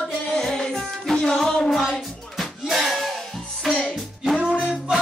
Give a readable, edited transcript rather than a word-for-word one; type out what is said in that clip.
Days be alright. Yeah, say beautiful.